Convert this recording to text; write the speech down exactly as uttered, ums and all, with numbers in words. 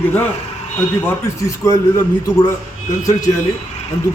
కదా, అది వాపస్ తీసుకోవాలి లేదా మీతో కూడా కన్సల్ట్ చేయాలి. అందుకు.